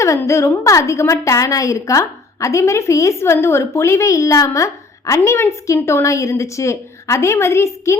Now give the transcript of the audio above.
வந்து ரொம்ப அதிகமாக டேன் ஆயிருக்கா. அதே மாதிரி ஃபேஸ் வந்து ஒரு பொலிவே இல்லாமல் அன்இவன் ஸ்கின் டோனாக இருந்துச்சு. அதே மாதிரி ஸ்கின்.